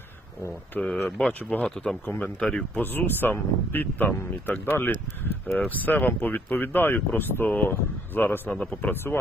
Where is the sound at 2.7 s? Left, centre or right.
Left.